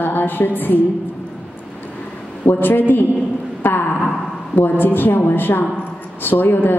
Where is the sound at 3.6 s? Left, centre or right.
Left.